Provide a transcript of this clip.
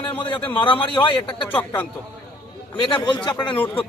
মধ্যে যাতে মারামারি হয়, এটা একটা চক্রান্ত। আমি এটা বলছি, আপনারা নোট করতে।